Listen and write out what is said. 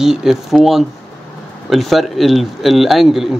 F 1. الفرق ال angle.